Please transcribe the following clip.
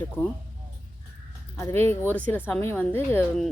இருக்கும். அதுவே ஒரு சில சமயம் வந்து.